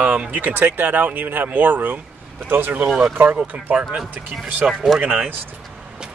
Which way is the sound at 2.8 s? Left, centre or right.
Centre.